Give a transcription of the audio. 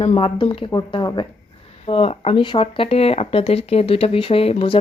মাধ্যমকে করতে হবে। তো আমি শর্টকাটে আপনাদেরকে দুইটা বিষয়ে বোঝানোর।